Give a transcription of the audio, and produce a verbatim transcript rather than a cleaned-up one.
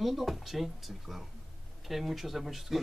Mundo. Sí. Sí, claro. Que hay muchos, hay muchos.